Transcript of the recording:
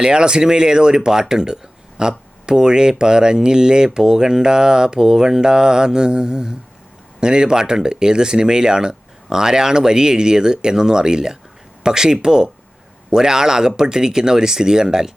മലയാള സിനിമയിൽ ഏതോ ഒരു പാട്ടുണ്ട്, അപ്പോഴേ പറഞ്ഞില്ലേ പോകണ്ട പോവണ്ടാന്ന്, അങ്ങനെ ഒരു പാട്ടുണ്ട്. ഏത് സിനിമയിലാണ്, ആരാണ് വരി എഴുതിയത് എന്നൊന്നും അറിയില്ല. പക്ഷേ ഇപ്പോൾ ഒരാൾ അകപ്പെട്ടിരിക്കുന്ന ഒരു സ്ഥിതി കണ്ടാൽ.